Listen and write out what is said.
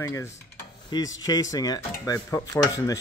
Is he's chasing it by forcing the